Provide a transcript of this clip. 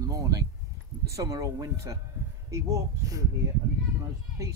The morning, summer or winter. He walks through here and it's the most peaceful.